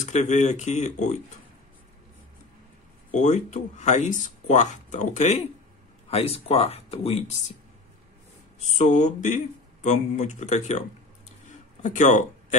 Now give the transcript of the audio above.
Escrever aqui 8. 8 raiz quarta, ok? Raiz quarta, o índice. Sob, vamos multiplicar aqui, ó. Aqui, ó,